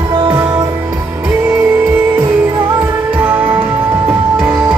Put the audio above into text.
Dolor, mi dolor.